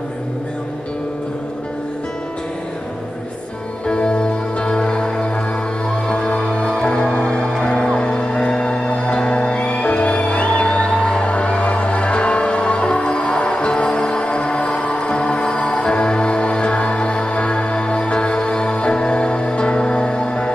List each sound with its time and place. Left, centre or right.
3.8 s music: left